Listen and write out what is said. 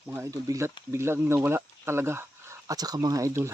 Mga idol, biglang nawala talaga. At saka mga idol,